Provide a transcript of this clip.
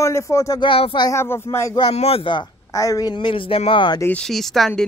Only photograph I have of my grandmother, Irene Mills Nembhard, is she standing